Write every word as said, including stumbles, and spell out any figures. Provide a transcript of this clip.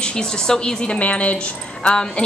He's just so easy to manage, um, and